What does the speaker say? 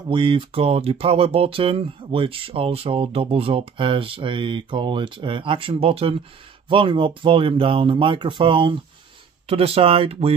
We've got the power button, which also doubles up as a, call it, action button. Volume up, volume down, a microphone. To the side, we've